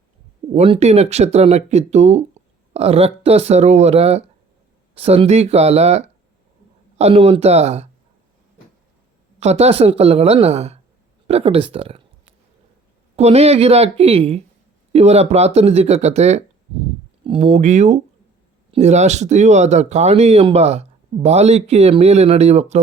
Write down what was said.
ಒಂಟಿ ನಕ್ಷತ್ರ ನಕ್ಕಿತ್ತು, ರಕ್ತ ಸರೋವರ, ಸಂಧಿಕಾಲ ಅನ್ನುವಂಥ ಕಥಾ ಸಂಕಲನಗಳನ್ನು ಪ್ರಕಟಿಸ್ತಾರೆ. ಕೊನೆಯ ಗಿರಾಕಿ ಇವರ ಪ್ರಾತಿನಿಧಿಕ ಕತೆ. ಮೂಗಿಯೂ ನಿರಾಶ್ರಿತೆಯೂ ಆದ ಕಾಣಿ ಎಂಬ ಬಾಲಿಕೆಯ ಮೇಲೆ ನಡೆಯುವ.